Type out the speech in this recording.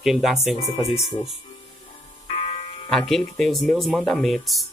Que ele dá sem você fazer esforço. Aquele que tem os meus mandamentos.